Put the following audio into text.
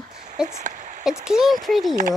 It's getting pretty